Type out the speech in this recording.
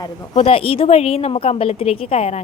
അപ്പോൾ ഇതുവഴി നമുക്ക് അമ്പലത്തിലേക്ക് കയറാം.